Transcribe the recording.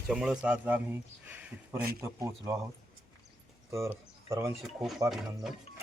त्यामुळंच आज आम्ही इथपर्यंत पोहोचलो आहोत. तर सर्वांचे खूप अभिनंदन.